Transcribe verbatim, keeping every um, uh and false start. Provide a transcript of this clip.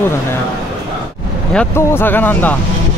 うだね。やっと大阪なんだ。